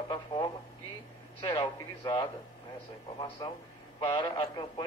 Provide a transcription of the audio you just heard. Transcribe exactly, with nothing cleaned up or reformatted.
Plataforma que será utilizada, né, essa informação, para a campanha.